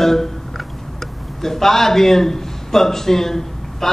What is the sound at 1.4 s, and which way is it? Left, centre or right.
A man's voice, centre.